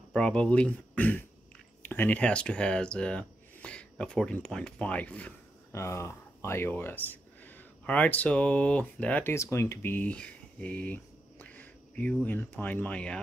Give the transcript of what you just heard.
Probably, and it has to has a 14.5 iOS. All right, so that is going to be a view in Find My App.